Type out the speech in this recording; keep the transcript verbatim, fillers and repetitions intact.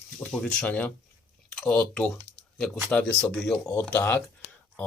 Odpowietrzania. O tu, jak ustawię sobie ją o tak.